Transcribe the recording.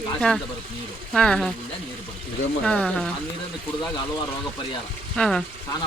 ಕಾಶಿಯಿಂದ ಬರುತ್ತೆ ನೀರು. ನೀರು ಬರುತ್ತೆ. ಆ ನೀರನ್ನು ಕುಡಿದಾಗ ಹಲವಾರು ರೋಗ ಪರಿಹಾರ. ಸ್ನಾನ.